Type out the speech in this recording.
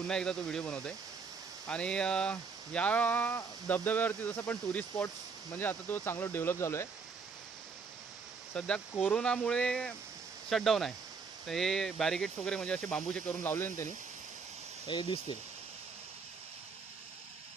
पुन्हा एकदा तो व्हिडिओ बनवतो आहे. आणि या धबधब्यावरती जसं पण टुरिस्ट स्पॉट्स म्हणजे आता तो चांगला डेव्हलप झालो आहे. सध्या कोरोनामुळे शटडाऊन आहे, तर हे बॅरिगेट्स वगैरे म्हणजे असे बांबूचे करून लावले ना त्यांनी, तर हे दिसतील.